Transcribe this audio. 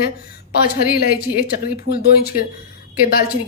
5 हरी इलायची, 1 चक्री फूल, 2 इंच के दालचीनी।